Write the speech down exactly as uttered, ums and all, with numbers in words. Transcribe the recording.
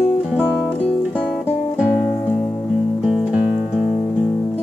(no speech)